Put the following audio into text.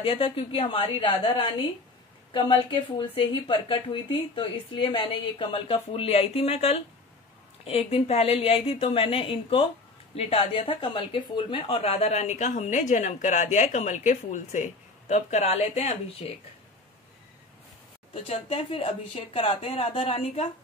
दिया था, क्योंकि हमारी राधा रानी कमल के फूल से ही प्रकट हुई थी, तो इसलिए मैंने ये कमल का फूल ले आई थी। मैं कल एक दिन पहले ले आई थी, तो मैंने इनको लिटा दिया था कमल के फूल में और राधा रानी का हमने जन्म करा दिया है कमल के फूल से। तो अब करा लेते हैं अभिषेक। तो चलते हैं फिर अभिषेक कराते हैं राधा रानी का।